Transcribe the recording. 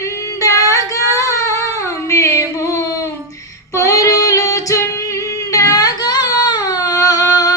మేము పొరులుచుండగా.